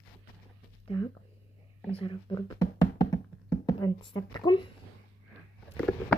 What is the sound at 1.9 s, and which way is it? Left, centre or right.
Speech, left.